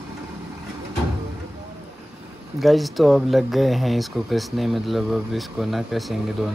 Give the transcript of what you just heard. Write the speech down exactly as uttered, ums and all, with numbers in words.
Guys तो अब लग गए हैं इसको कसने, मतलब अब इसको ना कसेंगे दोनों।